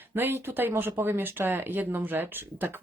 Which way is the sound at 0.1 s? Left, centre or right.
Right.